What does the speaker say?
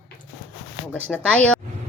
Hugas na tayo.